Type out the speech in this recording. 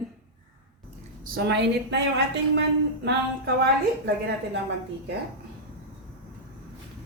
So, mainit na yung ating ng kawali. Lagyan natin ng mantika.